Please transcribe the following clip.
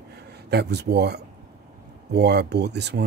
That was why I bought this one.